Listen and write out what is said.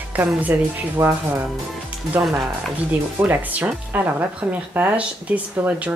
Comme vous avez pu voir dans ma vidéo Haul Action. Alors la première page, this bullet.